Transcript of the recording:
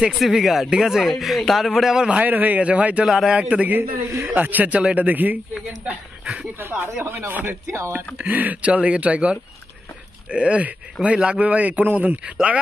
Sexy figure, ঠিক আছে, তারপরে আবার ভাইয়ের হয়ে গেছে। ভাই চলো আর একটা দেখি। আচ্ছা চলো এটা দেখি, চল দেখি ট্রাই কর। ভাই লাগবে ভাই কোনো মতন লাগা।